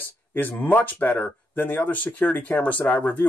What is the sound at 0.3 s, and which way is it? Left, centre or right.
Speech, left.